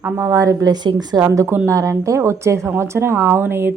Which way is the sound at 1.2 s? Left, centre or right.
Right.